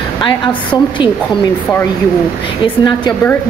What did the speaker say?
I have something coming for you. It's not your birthday.